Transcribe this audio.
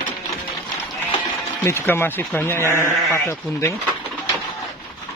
Ini juga masih banyak yang pada bunting.